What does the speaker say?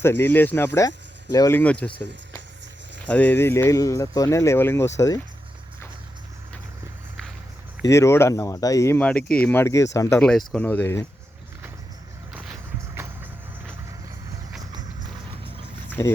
నీళ్ళు వేసినప్పుడే లెవెలింగ్ వచ్చేస్తుంది. అదే ఇది నీళ్ళతోనే లెవెలింగ్ వస్తుంది. ఇది రోడ్ అన్నమాట. ఈ మాడికి ఈ మాడికి సెంటర్లో వేసుకొని పోతుంది.